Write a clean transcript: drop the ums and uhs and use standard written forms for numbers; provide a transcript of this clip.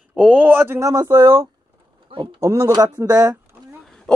오, 아직 남았어요? 없는 것 같은데. 없네.